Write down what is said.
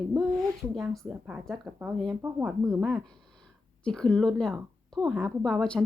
เบิดทุกอย่าง เสื้อผ้า จัดกระเป๋าหยัง พอฮอดมื้อมา สิขึ้นรถแล้ว โทรหาผู้บ่าวว่าฉัน